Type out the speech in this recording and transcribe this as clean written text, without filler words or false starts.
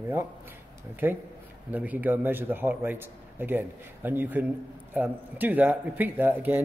We are. Okay, and then we can go and measure the heart rate again. And you can do that, repeat that again.